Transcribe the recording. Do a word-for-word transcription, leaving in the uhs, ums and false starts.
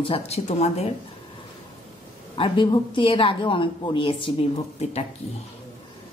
বোঝাচ্ছি তোমাদের। আর বিভক্তি এর আগেও আমি পড়িয়েছি, বিভক্তিটা কি।